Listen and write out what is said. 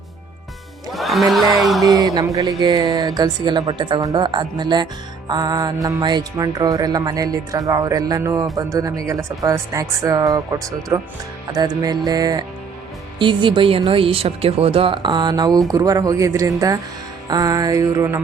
ಆಮೇಲೆ ಇಲ್ಲಿ ನಮ್ಗಳಿಗೆ ಗರ್ಲ್ಸಿಗೆಲ್ಲ ಬಟ್ಟೆ ತಗೊಂಡು ಆದಮೇಲೆ ನಮ್ಮ ಯಜಮಾನ್ರು ಅವರೆಲ್ಲ ಮನೆಯಲ್ಲಿದ್ದರಲ್ವ, ಅವರೆಲ್ಲನೂ ಬಂದು ನಮಗೆಲ್ಲ ಸ್ವಲ್ಪ ಸ್ನ್ಯಾಕ್ಸ್ ಕೊಡಿಸಿದ್ರು. ಅದಾದಮೇಲೆ ಈಸಿ ಬೈ ಅನ್ನೋ ಈ ಶಾಪ್ಗೆ ಹೋದೋ. ನಾವು ಗುರುವಾರ ಹೋಗಿದ್ರಿಂದ ಇವರು ನಮ್ಮ.